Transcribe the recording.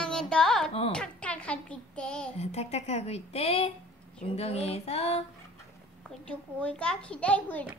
너 탁탁하고 있대. 탁탁하고 있대. 웅덩이에서. 그리고 우리가 기다리고.